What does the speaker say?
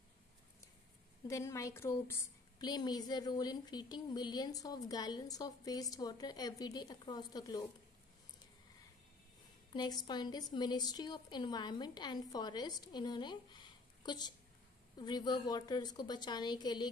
Then microbes play major role in treating millions of gallons of waste water every day across the globe. Next point is Ministry of Environment and Forest. इन्होंने कुछ river waters को बचाने के लिए।